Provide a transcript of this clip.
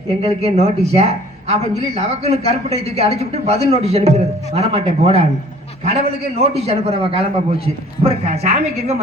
எங்களுக்கே நோட்டீஸா அப்படின்னு சொல்லி லவக்குன்னு கருப்பட்டை தூக்கி அடிச்சு விட்டு பதில் நோட்டீஸ் அனுப்புறது. வரமாட்டேன் போடான்னு. கடவுளுக்கே நோட்டீஸ் அனுப்புறவ கிளம்ப போச்சு. அப்புறம் சாமிக்கு எங்க?